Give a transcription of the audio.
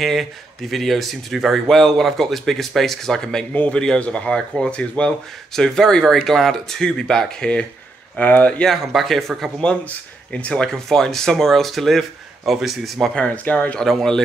Here. The videos seem to do very well when I've got this bigger space because I can make more videos of a higher quality as well. So very, very glad to be back here. Yeah, I'm back here for a couple months until I can find somewhere else to live. Obviously, this is my parents' garage. I don't want to live